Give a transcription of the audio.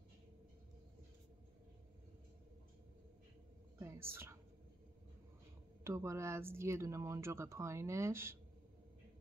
به این صورت. دوباره از یه دونه منجوق پایینش.